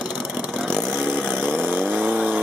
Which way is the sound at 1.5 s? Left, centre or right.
Right.